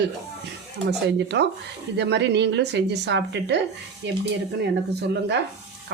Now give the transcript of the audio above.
நம்ம செஞ்சிட்டோம். இதே மாதிரி நீங்களும் செஞ்சு சாப்பிட்டுட்டு எப்படி இருக்குன்னு எனக்கு சொல்லுங்கள்.